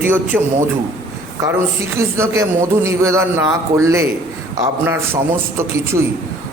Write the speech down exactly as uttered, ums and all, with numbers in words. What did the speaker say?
হচ্ছে মধু। কারণ শ্রীকৃষ্ণকে মধু নিবেদন না করলে আপনার সমস্ত কিছুই।